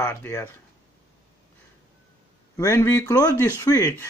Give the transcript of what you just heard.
are there. When we close the switch,